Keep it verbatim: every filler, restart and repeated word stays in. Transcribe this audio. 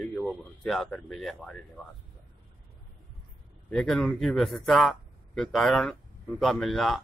कि वो हमसे आकर मिले हमारे निवास पर, लेकिन उनकी व्यस्तता के कारण उनका मिलना।